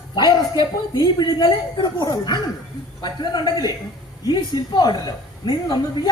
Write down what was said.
Fire escape, തീ പിഴുങ്ങല്. പറ്റുമെന്നുണ്ടെങ്കിലേ ഈ ശില്പം ഉണ്ടല്ലോ, നിന്നൊന്ന്.